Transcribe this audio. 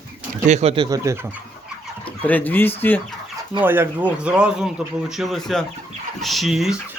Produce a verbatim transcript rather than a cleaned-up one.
Тихо, тихо, тихо. три тисячі двісті. Ну, а як двох зразу, то вийшло шість.